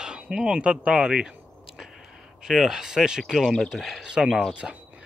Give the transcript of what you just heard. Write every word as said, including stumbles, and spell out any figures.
Nu, un tad tā arī šie seši kilometri sanāca.